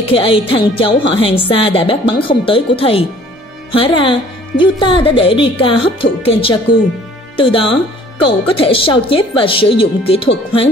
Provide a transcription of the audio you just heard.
Aka thằng cháu họ hàng xa đại bác bắn không tới của thầy. Hóa ra, Yuta đã để Rika hấp thụ Kenjaku. Từ đó, cậu có thể sao chép và sử dụng kỹ thuật hoán.